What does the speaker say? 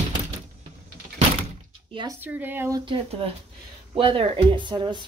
Yesterday I looked at the weather and it said it was